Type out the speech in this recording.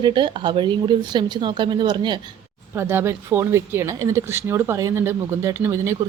ആ വഴിയും കൂടി ഒന്ന് ശ്രമിച്ചു നോക്കാമെന്ന് പറഞ്ഞ് പ്രതാപൻ ഫോൺ വെക്കുകയാണ്. എന്നിട്ട് കൃഷ്ണയോട് പറയുന്നുണ്ട്, മുകുന്ദേട്ടനും ഇതിനെക്കുറിച്ച്.